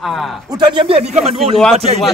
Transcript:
Utaniambia ni kama ni wewe ulinipatia.